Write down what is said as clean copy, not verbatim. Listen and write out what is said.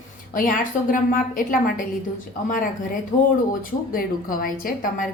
અહીંયા 800 ગ્રામ માપ એટલા માટે લીધું છે, અમારા ઘરે થોડું ઓછું ગળ્યું ખવાય છે. તમારે.